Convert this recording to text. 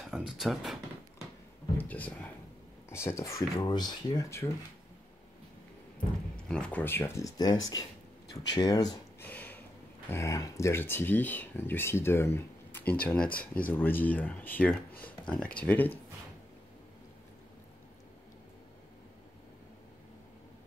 On the top, there's a set of three drawers here too. And of course you have this desk, two chairs. There's a TV, and you see the internet is already here and activated.